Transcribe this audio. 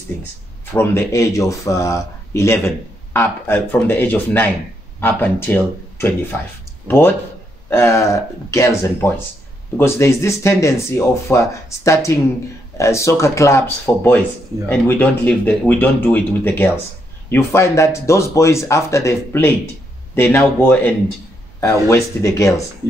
Things from the age of 11 up, from the age of 9 up until 25, both girls and boys, because there is this tendency of starting soccer clubs for boys, and we don't do it with the girls. You find that those boys, after they've played, they now go and waste the girls.